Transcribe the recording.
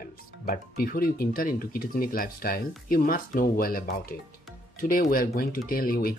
But before you enter into ketogenic lifestyle, you must know well about it. Today we are going to tell you